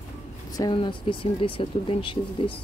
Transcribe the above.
Це у нас 81,60.